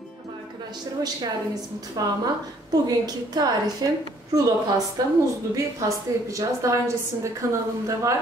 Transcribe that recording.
Merhaba arkadaşlar, hoş geldiniz mutfağıma. Bugünkü tarifim rulo pasta, muzlu bir pasta yapacağız. Daha öncesinde kanalımda var.